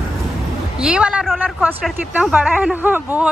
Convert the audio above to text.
ये वाला roller coaster कितना बड़ा है ना, बहुत।